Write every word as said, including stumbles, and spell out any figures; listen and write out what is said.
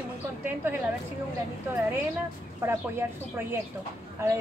Muy contentos de haber sido un granito de arena para apoyar su proyecto.